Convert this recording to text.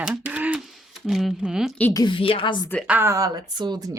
I gwiazdy, ale cudnie.